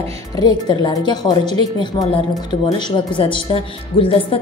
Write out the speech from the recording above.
Rektorlariga xorijlik mehmonlarni kutib olish va kuzatishda guldasta.